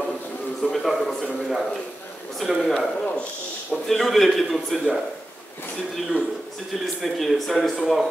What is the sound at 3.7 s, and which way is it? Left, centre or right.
A man's voice, centre.